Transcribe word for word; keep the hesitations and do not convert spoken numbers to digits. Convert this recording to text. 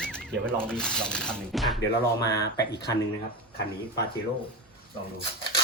เดี๋ยวไปลองดูลองอีกคันหนึ่งอ่ะเดี๋ยวเราลองมาแปะอีกคันหนึ่งนะครับ คันนี้ปาเจโร่ลองดู